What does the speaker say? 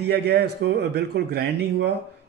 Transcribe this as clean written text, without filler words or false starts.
दिया गया है, इसको बिल्कुल ग्राइंड नहीं हुआ।